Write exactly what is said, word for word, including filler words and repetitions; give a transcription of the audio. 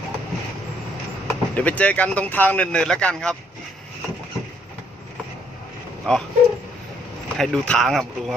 เดี๋ยวไปเจอกันตรงทางเนินๆแล้วกันครับ เนาะ ให้ดูทางครับดูครับ